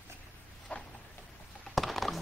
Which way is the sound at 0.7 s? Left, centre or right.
Left.